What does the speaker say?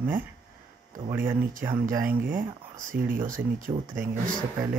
में। तो बढ़िया नीचे हम जाएंगे और सीढ़ियों से नीचे उतरेंगे। उससे पहले।